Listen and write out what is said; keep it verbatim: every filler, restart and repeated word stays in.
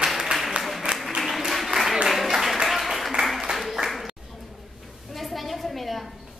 Una extraña enfermedad.